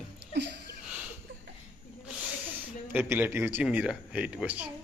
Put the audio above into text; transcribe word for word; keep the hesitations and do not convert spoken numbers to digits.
ଏ ପିଲାଟି ହେଉଛି ମୀରା, ହେଇଠି ବସିଛି।